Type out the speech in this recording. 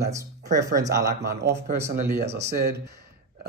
That's preference. I like mine off personally, as I said.